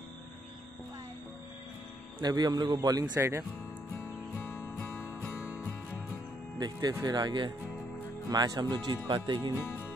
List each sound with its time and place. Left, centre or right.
2.2 s a man's voice: right
2.8 s speech: right
3.2 s speech: right
4.4 s music: left
5.4 s music: right
6.6 s a man's voice: right